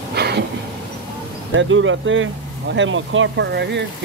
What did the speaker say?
That dude right there, I had my car parked right here.